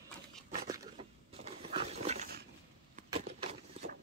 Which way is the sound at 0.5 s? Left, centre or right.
Centre.